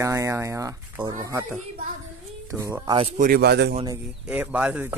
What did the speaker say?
यहाँ यहाँ यहाँ और वहाँ तक। तो आज पूरी बादल होने की, ये बादल।